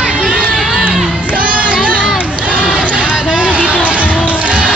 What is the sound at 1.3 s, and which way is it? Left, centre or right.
Music, right.